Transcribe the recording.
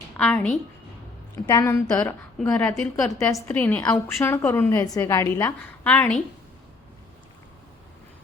आणि त्यानंतर घरातील कर्त्या स्त्रीने औक्षण करून घ्यायचं आहे गाडीला आणि.